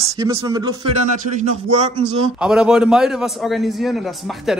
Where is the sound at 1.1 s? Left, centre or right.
Right.